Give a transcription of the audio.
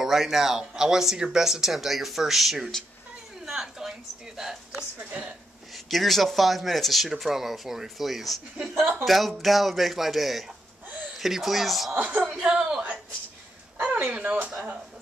Right now. I want to see your best attempt at your first shoot. I am not going to do that. Just forget it. Give yourself 5 minutes to shoot a promo for me, please. No. That would make my day. Can you please? Oh, no. I don't even know what the hell.